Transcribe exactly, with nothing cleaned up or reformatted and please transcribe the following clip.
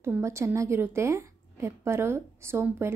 ತುಂಬ ಚೆನ್ನಾಗಿರುತ್ತೆ. ಪೆಪ್ಪರು ಸೋಂಪು ಎಲ್ಲ.